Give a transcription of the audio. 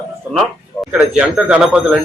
ఇక్కడ జంట గణపతులు.